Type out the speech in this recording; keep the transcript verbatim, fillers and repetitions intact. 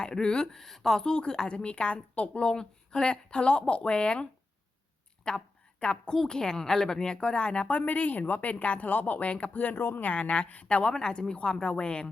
หรือต่อสู้คืออาจจะมีการตกลงเขาเรียกทะเลาะเบาะแว้ง กับกับคู่แข่งอะไรแบบนี้ก็ได้นะเปิ้ลไม่ได้เห็นว่าเป็นการทะเลาะเบาะแว้งกับเพื่อนร่วมงานนะ แต่ว่ามันอาจจะมีความระแวง